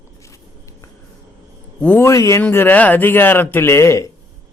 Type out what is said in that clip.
ஊழ் என்கிற அதிகாரத்திலே.